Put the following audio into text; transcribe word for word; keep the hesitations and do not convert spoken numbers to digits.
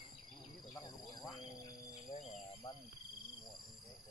แรงว่ามันดีหัวนี่.